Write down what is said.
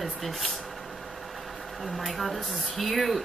Is this? Oh my god, this is huge.